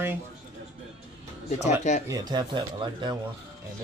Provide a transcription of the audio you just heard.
The tap tap? Yeah, tap tap. I like that one. And